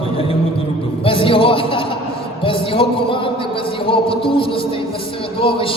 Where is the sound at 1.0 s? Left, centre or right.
Centre.